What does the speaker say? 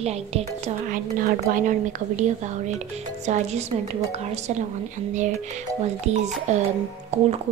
Liked it, so I thought why not make a video about it. So I just went to a car salon and there was these cool.